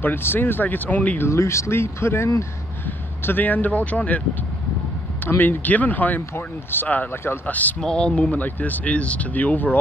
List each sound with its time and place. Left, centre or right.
0.0 s speech: left
1.2 s speech: left
3.2 s speech: left
5.4 s speech: left
7.8 s speech: centre
8.2 s speech: left